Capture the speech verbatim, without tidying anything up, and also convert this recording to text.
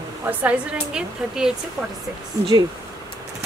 और साइज रहेंगे thirty eight से फोर्टी सिक्स। जी।